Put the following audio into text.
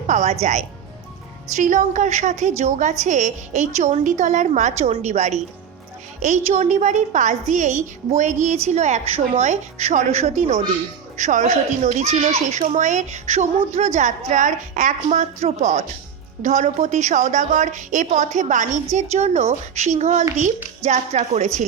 পাওয়া যায়। শ্রীলঙ্কার সাথে যোগ আছে এই চণ্ডীতলার মা চণ্ডীবাড়ির। এই চণ্ডীবাড়ির পাশ দিয়েই বয়ে গিয়েছিল এক সময় সরস্বতী নদী। সরস্বতী নদী ছিল সে সময়ে সমুদ্র যাত্রার একমাত্র পথ। ধনপতি সওদাগর এ পথে বাণিজ্যের জন্য সিংহল দ্বীপ যাত্রা করেছিলেন।